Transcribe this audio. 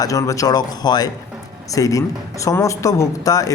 গাজন বা চড়ক হয় সেই দিন। সমস্ত ভোক্তা।